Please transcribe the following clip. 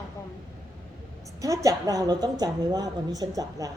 ถ้าจับราวเราต้องจำไว้ว่าวันนี้ฉันจับราว